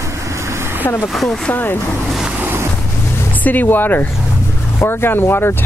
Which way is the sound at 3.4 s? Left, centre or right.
Left.